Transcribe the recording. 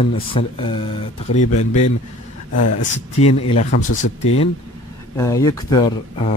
تقريبا بين 60 إلى 65. يكثر.